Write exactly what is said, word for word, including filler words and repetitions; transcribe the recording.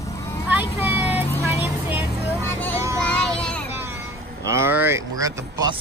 Hi kids, my name is Andrew. My name is Brian. All right, we're at the bus.